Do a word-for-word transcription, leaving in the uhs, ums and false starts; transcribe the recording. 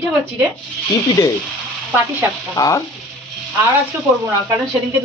পিঠে করছি রে। কি পিঠে? পাটি সাপটা। আর? আর আজকে করবো না, কারণ সেদিনকে।